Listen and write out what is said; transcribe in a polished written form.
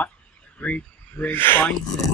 A great gray fine sand.